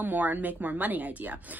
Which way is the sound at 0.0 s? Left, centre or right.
Right.